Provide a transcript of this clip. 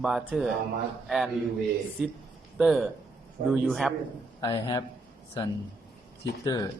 Brother How much do you and weigh? Sister do you have? I have son sister.